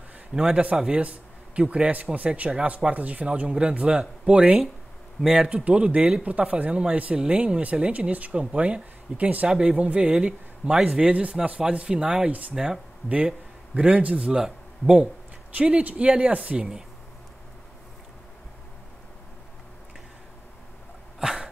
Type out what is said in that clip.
E não é dessa vez que o Cressy consegue chegar às quartas de final de um Grand Slam. Porém, mérito todo dele por estar fazendo um excelente início de campanha e quem sabe aí vamos ver ele mais vezes nas fases finais, né, de Grand Slam. Bom, Cilic e Aliassime.